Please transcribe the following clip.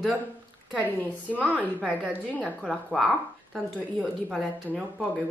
Carinissimo il packaging, eccola qua. Tanto io di palette ne ho poche.